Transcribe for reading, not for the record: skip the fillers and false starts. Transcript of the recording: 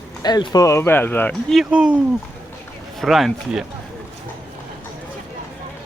Ельфова вежа! Юху! Франція.